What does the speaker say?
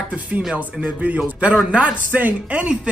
Females in their videos that are not saying anything.